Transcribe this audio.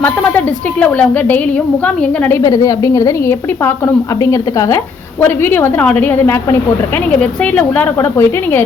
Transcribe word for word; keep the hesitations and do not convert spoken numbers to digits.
மற்ற மற்ற டிஸ்ட்ரிக்டில் உள்ளவங்க டெய்லியும் முகாம் எங்கே நடைபெறுது அப்படிங்கிறத நீங்கள் எப்படி பார்க்கணும் அப்படிங்கிறதுக்காக ஒரு வீடியோ வந்து நான் ஆல்ரெடி வந்து மேக் பண்ணி போட்டிருக்கேன். நீங்கள் வெப்சைட்டில் உள்ளார கூட போயிட்டு நீங்கள்.